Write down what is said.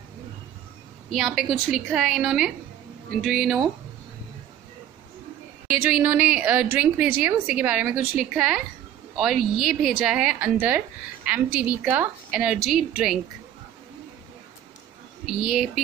यहाँ पे कुछ लिखा है इन्होंने, do you know. ये जो इन्होंने ड्रिंक भेजी है उसी के बारे में कुछ लिखा है। और ये भेजा है अंदर MTV का एनर्जी ड्रिंक, ये भी।